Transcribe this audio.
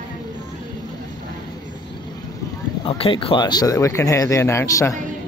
I'll keep quiet so that we can hear the announcer.